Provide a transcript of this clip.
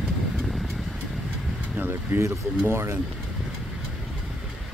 Another beautiful morning.